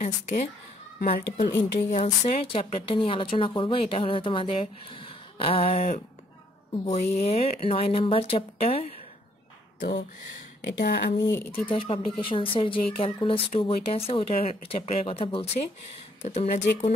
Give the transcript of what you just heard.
আজকে মাল্টিপল ইন্টিগ্রালসের চ্যাপ্টারটা নিয়ে আলোচনা করব। এটা হলো তোমাদের আর বইয়ের 9 নাম্বার চ্যাপ্টার। তো এটা আমি তিতাস পাবলিকেশনসের যে ক্যালকুলাস 2 বইটা আছে ওইটার চ্যাপ্টারের কথা বলছি। তো তোমরা যে কোনো